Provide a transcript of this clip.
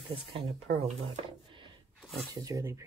This kind of pearl look, which is really pretty.